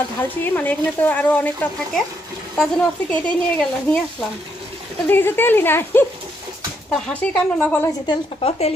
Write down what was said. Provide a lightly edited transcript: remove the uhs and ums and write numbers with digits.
ঢালছি, মানে এখানে তো আরো অনেকটা থাকে, তার জন্য ভাবছি কি এটাই নিয়ে গেলাম, নিয়ে আসলাম। তো দেখি যে তেলই নাই, তার হাসির কাণ্ড না বলা হয়েছে তেল থাকাও তেল।